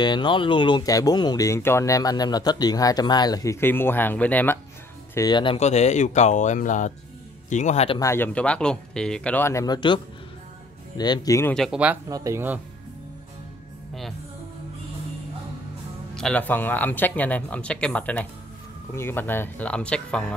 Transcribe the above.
Nó luôn luôn chạy 4 nguồn điện cho anh em. Anh em là thích điện 220 là khi mua hàng bên em á thì anh em có thể yêu cầu em là chuyển qua 220 dùm cho bác luôn. Thì cái đó anh em nói trước để em chuyển luôn cho các bác nó tiện hơn. Đây là phần âm check nha anh em, âm check cái mạch này này, cũng như cái mạch này là âm check phần.